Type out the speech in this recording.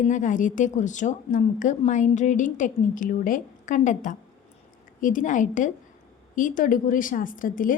കാര്യത്തെക്കുറിച്ചോ നമുക്ക് mind reading ടെക്നിക്കിലൂടെ കണ്ടെത്താം. ഇതിനായിട്ട് ഈ തൊടുകുറി ശാസ്ത്രത്തിൽ